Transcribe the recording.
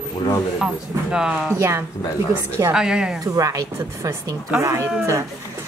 Oh, the Yeah, because here to write, the first thing to write.